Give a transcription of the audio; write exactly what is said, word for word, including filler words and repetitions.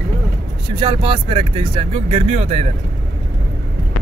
शमशाल पास पे रखते हैं इस टाइम क्योंकि गर्मी होता है इधर।